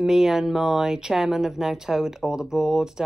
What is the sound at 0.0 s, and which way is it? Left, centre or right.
Speech, centre.